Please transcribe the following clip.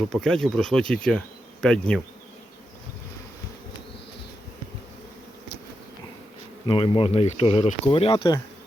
Пакетів пройшло тільки 5 днів. Ну і можна їх теж розковиряти.